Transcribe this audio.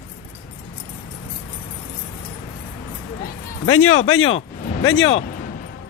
Benio, Benio, Benio!